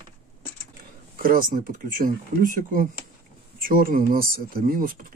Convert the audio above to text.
Красный подключаем к плюсику, черный у нас это минус.